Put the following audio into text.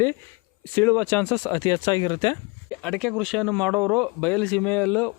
ಸೀಳುವ chances ಅತಿ ಹೆಚ್ಚಾಗಿರುತ್ತೆ. ಅಡಿಕೆ ಕೃಷಿಯನ್ನು ಮಾಡೋರು ಬಯಲು ಸೀಮೆಯಲ್ಲೂ.